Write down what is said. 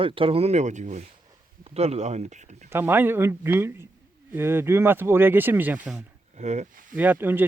Tarafını mı yapacak böyle? Bu da aynı püskül. Tam aynı düğüm atıp oraya geçirmeyeceğim sen onu. He. Veyahut önce.